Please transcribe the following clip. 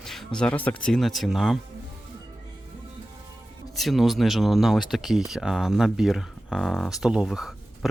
Зараз акційна ціна. Ціну знижено на ось такий набір столових.